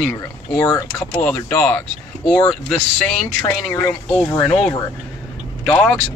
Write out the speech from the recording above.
Room or a couple other dogs or the same training room over and over. Dogs